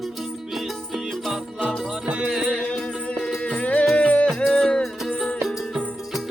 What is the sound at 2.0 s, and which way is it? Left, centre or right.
Music, centre.